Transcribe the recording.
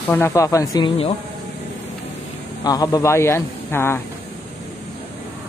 Kung napapansin ninyo, mga kababayan, na.